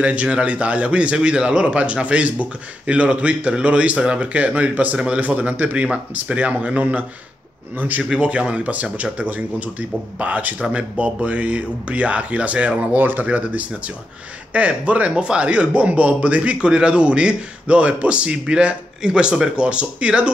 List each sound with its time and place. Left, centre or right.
0.0 s speech: right
4.9 s speech: right
5.5 s speech: right
7.7 s a man's voice: right
8.2 s speech: right
13.0 s a man's voice: right
13.3 s speech: right; by 19.5 s centre
19.5 s speech: right